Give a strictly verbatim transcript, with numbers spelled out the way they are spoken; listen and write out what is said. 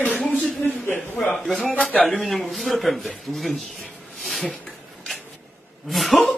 솜씨 해줄게. 누구야? 이거 삼각대 알루미늄으로 후드려 패면 돼. 누구든지 이게. 울어?